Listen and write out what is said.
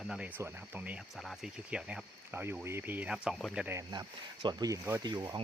ระนเรศวรนะครับตรงนี้ครับศาลาสีเขียวๆนะครับเราอยู่ VIP นะครับสองคนกระแดนนะครับ ส่วนผู้หญิงก็จะอยู่ห้อง